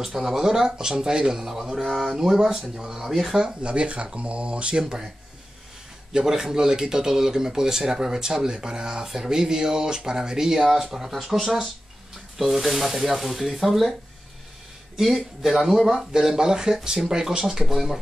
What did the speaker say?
Esta lavadora, os han traído la lavadora nueva, se han llevado la vieja. La vieja, como siempre, yo por ejemplo le quito todo lo que me puede ser aprovechable para hacer vídeos, para averías, para otras cosas, todo lo que es material reutilizable. Y de la nueva, del embalaje, siempre hay cosas que podemos